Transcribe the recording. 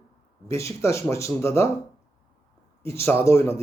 Beşiktaş maçında da iç sahada oynadı.